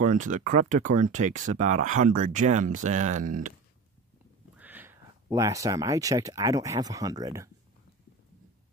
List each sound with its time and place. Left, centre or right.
0.0 s speech: right
4.6 s speech: centre